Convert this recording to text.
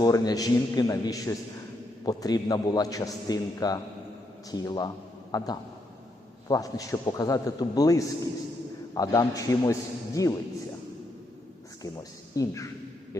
Створення жінки навіщось потрібна була частинка тіла Адама. Власне, щоб показати ту близькість, Адам чимось ділиться з кимось іншим.